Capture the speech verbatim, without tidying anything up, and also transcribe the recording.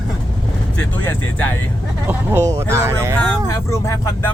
เสียตัวอย่าเสียใจ โอ้โห ตายแล้ว Welcome have room have condom.